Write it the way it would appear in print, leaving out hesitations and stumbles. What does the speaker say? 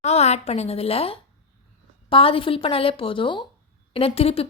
மாவு ஆட் பண்ணுங்க. அதில் பாதி ஃபில் பண்ணாலே போதும். ஏன்னா திருப்பி.